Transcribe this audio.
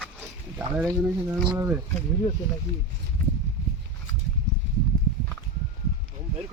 জালের এখানে এসে গান মারাবে। নাকি?